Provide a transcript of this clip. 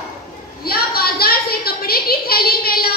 या बाजार से कपड़े की थैली में।